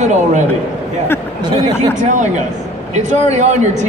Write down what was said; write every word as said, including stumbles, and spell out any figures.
It already. Yeah. That's what they keep telling us. It's already on your T V.